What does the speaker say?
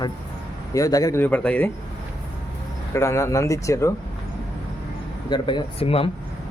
ఏదో దగ్గరికి చూపెడతాయి. ఇది ఇక్కడ నంది ఇచ్చారు. ఇక్కడ పైగా సింహం.